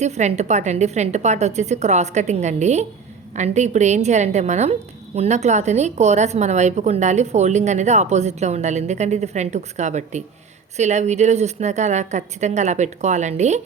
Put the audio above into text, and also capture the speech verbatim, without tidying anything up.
Front part అండి. Front part వచ్చేసి cross cutting అండి. అంటే ఇప్పుడు ఏం చేయాలంటే మనం ఉన్న క్లాత్ని కోరాస్ మన వైపుకు ఉండాలి, ఫోల్డింగ్ అనేది ఆపోజిట్లో ఉండాలి, ఎందుకంటే ఇది ఫ్రంట్ హుక్స్ కాబట్టి. సో ఇలా వీడియోలో చూస్తున్నాక అలా ఖచ్చితంగా అలా పెట్టుకోవాలండి.